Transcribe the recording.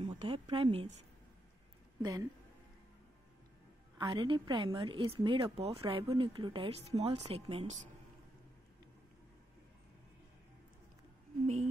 होता है primase. Then RNA primer is made up of ribonucleotide small segments.